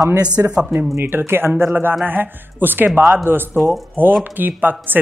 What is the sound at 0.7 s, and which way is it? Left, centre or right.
Speech, right.